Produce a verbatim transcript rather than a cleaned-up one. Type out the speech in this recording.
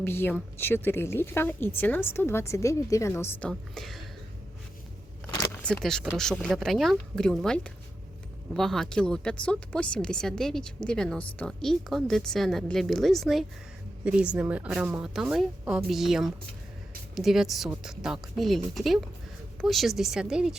Об'єм чотири літра і ціна сто двадцять дев'ять дев'яносто. Це теж порошок для прання Грюнвальд. Вага кіло п'ятсот по сімдесят дев'ять дев'яносто. І кондиціонер для білизни з різними ароматами. Об'єм дев'ятсот, так, мілілітрів по шістдесят дев'ять.